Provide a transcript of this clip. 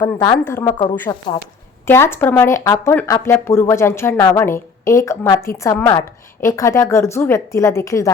पण दानधर्म करू शकतात. त्याचप्रमाणे आपण आपल्या पूर्वजांच्या नावाने एक मातीचा माठ एखाद्या गरजू व्यक्तीला देखील.